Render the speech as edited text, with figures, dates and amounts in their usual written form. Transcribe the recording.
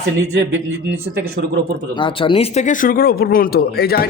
নিচে থেকে শুরু করে উপর পর্যন্ত। আচ্ছা, নিচ থেকে শুরু করে উপর পর্যন্ত। এই যে।